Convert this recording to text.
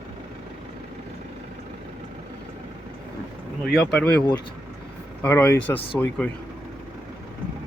Ну, я перший год граюся з сойкою.